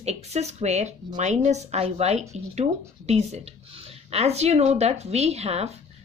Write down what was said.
X square minus iy into dz. As you know that we have